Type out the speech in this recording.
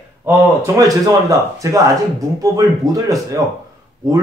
정말 죄송합니다. 제가 아직 문법을 못 올렸어요.